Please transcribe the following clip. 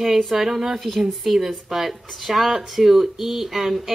Okay, so I don't know if you can see this, but shout out to EMA.